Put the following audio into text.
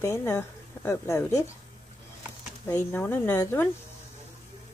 Been uploaded. Waiting on another one.